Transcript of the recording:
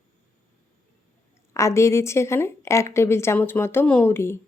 আর দিয়ে দিচ্ছি এখানে 1 টেবিল চামচ মতো মৌরি।